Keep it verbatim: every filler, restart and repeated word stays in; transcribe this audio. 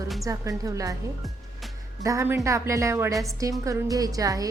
वरून झाकण ठेवलं आहे. दहा मिनटं आपल्याला या वड्या स्टीम करून घ्यायच्या आहे.